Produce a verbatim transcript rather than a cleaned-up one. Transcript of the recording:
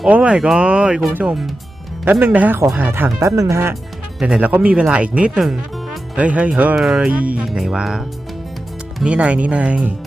Oh my god คุณผู้ชม แป๊บนึงนะฮะ ขอหาถังแป๊บนึงนะฮะ ไหนๆเราก็มีเวลาอีกนิดนึง เฮ้ยเฮ้ยเฮ้ยไหนวะ นี่นายนี่นาย